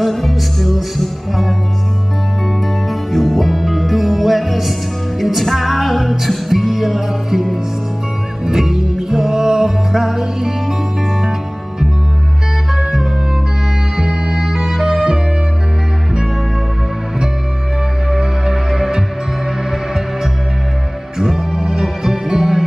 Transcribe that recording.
I'm still surprised. You wander west in time to be our guest. Name your price. Drop of wine.